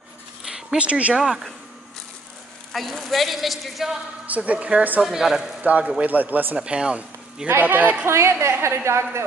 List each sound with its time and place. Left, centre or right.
0.5 s zipper: centre
0.7 s speech: right
1.1 s speech: centre
2.7 s a woman's voice: centre
4.3 s speech: right
5.1 s speech: centre
5.6 s speech: right
6.6 s speech: right
7.6 s speech: right
8.0 s a woman's voice: right